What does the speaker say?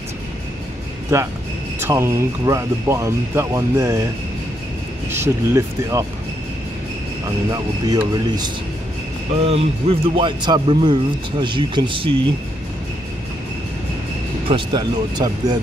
That tongue right at the bottom, that one there, it should lift it up, and then that will be your release. With the white tab removed, as you can see, you press that little tab there.